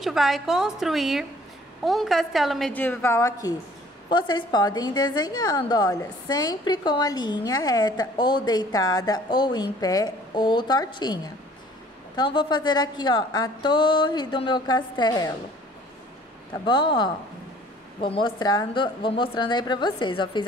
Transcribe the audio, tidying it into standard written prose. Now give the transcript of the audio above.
Gente vai construir um castelo medieval aqui. Vocês podem ir desenhando, olha, sempre com a linha reta, ou deitada, ou em pé, ou tortinha. Então, vou fazer aqui, ó, a torre do meu castelo. Tá bom, ó? Vou mostrando aí pra vocês, ó. Fiz